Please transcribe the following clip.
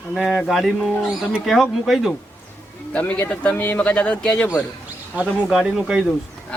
અને ગાડીનું તમે કહો કે હું કહી દઉં? તમે કહેતો તમે એમાં કદાચ કહેજો પર. હા, તો હું ગાડીનું કહી દઉં છું.